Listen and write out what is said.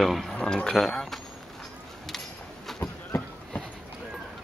Uncut.